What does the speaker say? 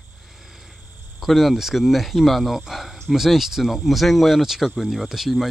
これなんですけどね、今無線室の無線小屋の近くに私今。